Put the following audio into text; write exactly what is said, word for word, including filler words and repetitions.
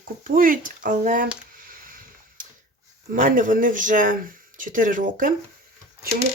Купують, але в мене вони вже чотири роки. Чому?